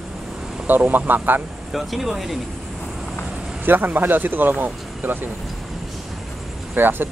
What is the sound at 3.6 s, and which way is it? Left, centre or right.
Speech, right.